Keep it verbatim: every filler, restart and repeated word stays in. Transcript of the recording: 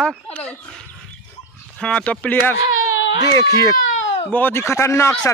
हाँ तो प्लेयर देखिए बहुत ही खतरनाक सा।